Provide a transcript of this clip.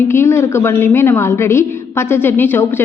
கீழே இருக்க பன்லையுமே நம்ம ஆல்ரெடி பச்சை சட்னி, சிவப்பு.